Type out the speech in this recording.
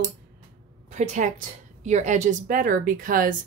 Protect your edges better because